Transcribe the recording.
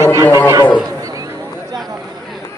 है वहां पर।